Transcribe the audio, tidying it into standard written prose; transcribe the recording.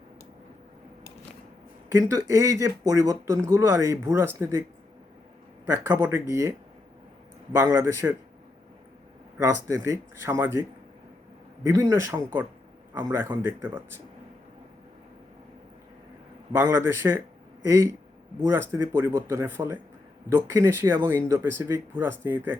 কিন্তু এই যে পরিবর্তনগুলো আর এই ভূরাজনৈতিক প্রেক্ষাপটে গিয়ে বাংলাদেশের রাজনৈতিক, সামাজিক বিভিন্ন সংকট আমরা এখন দেখতে পাচ্ছি। বাংলাদেশে এই ভূরাজনীতি পরিবর্তনের ফলে দক্ষিণ এশিয়া এবং ইন্দো প্যাসিফিক ভূরাজনীতিতে।